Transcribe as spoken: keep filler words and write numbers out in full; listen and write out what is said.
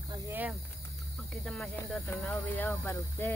Así es, aquí estamos haciendo otro nuevo video para ustedes.